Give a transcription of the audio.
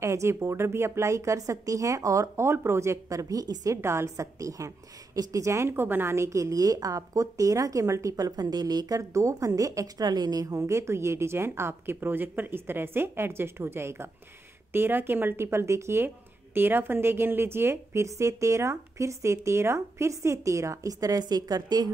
As a border भी apply कर सकती हैं और ऑल प्रोजेक्ट पर भी इसे डाल सकती हैं। इस डिजाइन को बनाने के लिए आपको 13 के मल्टीपल फंदे लेकर 2 फंदे एक्स्ट्रा लेने होंगे, तो ये डिजाइन आपके प्रोजेक्ट पर इस तरह से एडजस्ट हो जाएगा। 13 के मल्टीपल देखिए, 13 फंदे गिन लीजिए, फिर से 13, फिर से 13, फिर से 13, इस तरह से करते हुए।